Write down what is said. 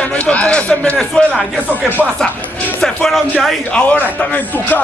No hay doctores en Venezuela, ¿y eso qué pasa? Se fueron de ahí, ahora están en tu casa.